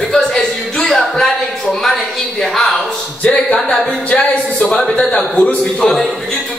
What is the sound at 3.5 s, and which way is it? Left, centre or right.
A man's voice, centre.